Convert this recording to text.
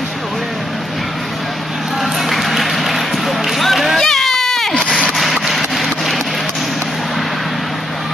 Yes!